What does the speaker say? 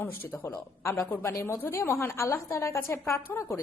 অনুষ্ঠিত হলো। আমরা কুরবানির মধ্য দিয়ে মহান আল্লাহ তাআলার কাছে প্রার্থনা করি।